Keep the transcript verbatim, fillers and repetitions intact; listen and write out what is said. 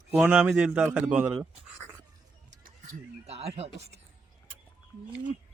কোন আমি দিল তার খাইতে মজা লাগে। কার অবস্থা।